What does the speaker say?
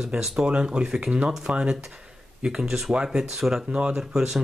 Has been stolen, or if you cannot find it, you can just wipe it so that no other person